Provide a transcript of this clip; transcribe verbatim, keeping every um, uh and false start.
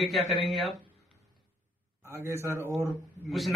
क्या करेंगे आप? आगे सर और कुछ।